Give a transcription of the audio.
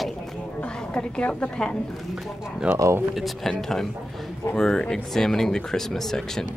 I gotta get out the pen. Uh-oh, it's pen time. We're examining the Christmas section.